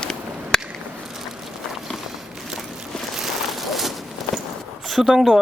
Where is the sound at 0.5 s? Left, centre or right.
Centre.